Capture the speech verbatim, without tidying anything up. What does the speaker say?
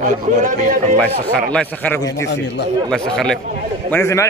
الله يسخر، الله يسخر لكم. الله يسخر لكم. ونزل مع.